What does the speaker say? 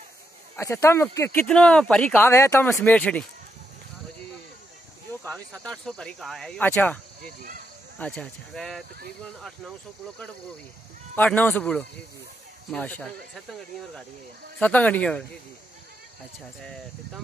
अच्छा, तम कितना भरी घाह है तम समेट छड़ी? जी, यो घाह भी 700-800 भरी घाह है यो। अच्छा। जी, जी। अच्छा, अच्छा। वे तकरीबन 800-900 पूड़ो कटगो भी। 800-900 पूड़ो? जी, जी। माशाअल्लाह। सत्तां गड्डियां पर गाड़ी है। सत्तां गड्डियां पर? जी, जी। अच्छा, अच्छा। ते फिर तम।